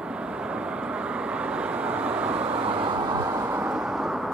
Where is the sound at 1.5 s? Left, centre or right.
Right.